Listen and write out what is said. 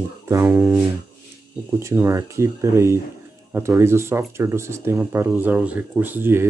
Então, vou continuar aqui, peraí. Atualize o software do sistema para usar os recursos de rede.